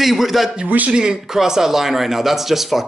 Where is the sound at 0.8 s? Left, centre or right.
Right.